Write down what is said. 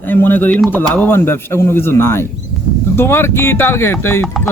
আমি মনে করি এর মতো লাভবান ব্যবসা কোনো কিছু নাই। তোমার কি টার্গেট এই?